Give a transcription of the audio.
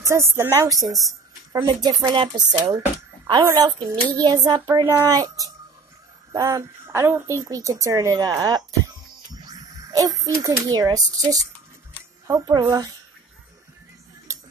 It's us, the mouses, from a different episode. I don't know if the media's up or not. I don't think we can turn it up. If you could hear us, just hope we're lucky.